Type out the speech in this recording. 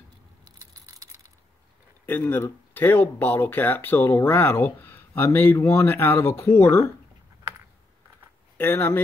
In the tail bottle cap so it'll rattle. I made one out of a quarter, and I made